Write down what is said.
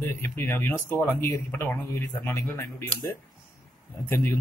எப்படி யுனெஸ்கோவால் அங்கீகரிக்கப்பட்ட வன உயிரி சரணாலயங்களை நான் எப்படி வந்து தெரிஞ்சுக்கணும்னு.